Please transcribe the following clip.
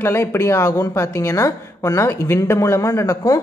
எப்படி ஆகும்னு பார்த்தீங்கன்னா, ஒன்றா விண்டு மூலமாக நடக்கும்.